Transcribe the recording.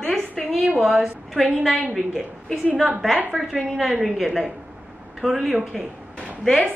This thingy was 29 ringgit. You see, not bad for 29 ringgit, like totally okay. This